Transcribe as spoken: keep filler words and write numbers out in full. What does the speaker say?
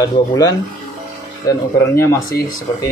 Dua bulan dan ukurannya masih seperti ini.